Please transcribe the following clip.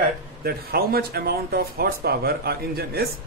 That how much amount of horsepower our engine is